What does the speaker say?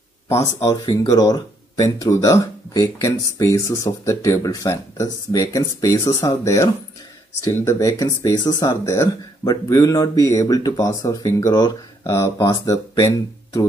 pass our finger or pen through the vacant spaces of the table fan. The vacant spaces are there, still the vacant spaces are there, but we will not be able to pass our finger or pass the pen through.